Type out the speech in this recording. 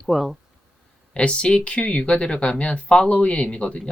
Sequel. SEQU가 들어가면 follow의 의미거든요.